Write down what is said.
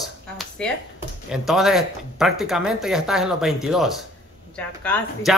Así es. Entonces, prácticamente ya estás en los 22. Ya casi. Ya.